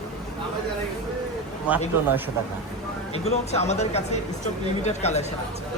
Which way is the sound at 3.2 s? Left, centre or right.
Centre.